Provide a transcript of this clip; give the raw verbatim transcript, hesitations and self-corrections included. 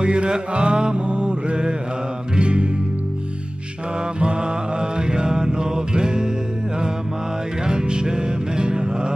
ירעמו רעמים, שמעיין נובע מעיין שמן.